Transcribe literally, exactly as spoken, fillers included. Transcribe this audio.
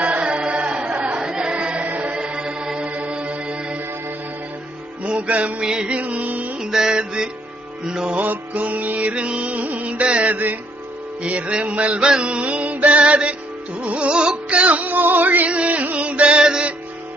முகமிழிந்தது நோக்கும் இருந்தது இருமல் வந்தது தூக்கம் ஒழிந்தது.